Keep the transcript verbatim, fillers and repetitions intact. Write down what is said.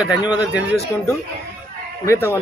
ధన్యవాదాలు తెలియజేసుకుంటూ మిగతా.